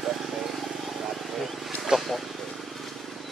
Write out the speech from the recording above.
ចុះមក។